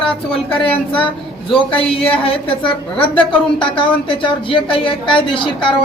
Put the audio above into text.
राजवलकर यांचा जो काही हे आहे त्याचं रद्द करून टाकावं आणि त्याच्यावर जे काही आहे कायदेशीर कारवाई.